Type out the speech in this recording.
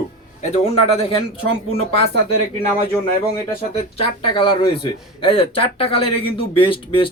এই যে ওড়নাটা দেখেন, সম্পূর্ণ 5 হাতের একটি নামার জন্য, এবং এটার সাথে চারটা কালার রয়েছে। এই যে চারটা কালারে কিন্তু বেস্ট বেস্ট।